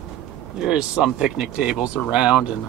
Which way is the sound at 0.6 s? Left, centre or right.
Centre.